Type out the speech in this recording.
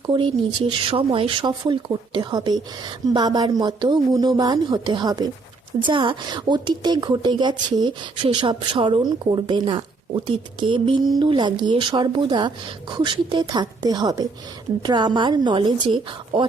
করে নিজের সময় সফল করতে হবে। বাবার মতো গুণবান হতে হবে। যা অতীতে ঘটে গেছে সেসব স্মরণ করবে না। অতীতকে বিন্দু লাগিয়ে সর্বদা খুশিতে থাকতে হবে। ড্রামার নলেজে।